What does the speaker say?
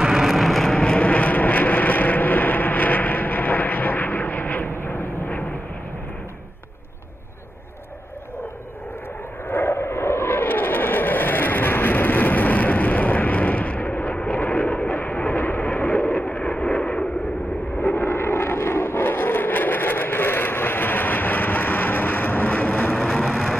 (no speech)